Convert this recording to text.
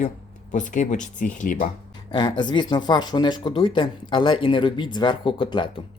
По скибочці хліба. Звісно, фаршу не шкодуйте, але і не робіть зверху котлету.